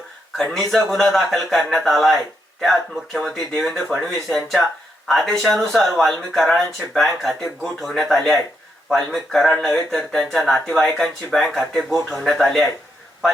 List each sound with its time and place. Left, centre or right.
0.5 s speech: centre